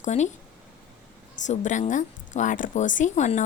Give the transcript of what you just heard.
కొని శుభ్రంగా వాటర్ పోసి 1 అవర్.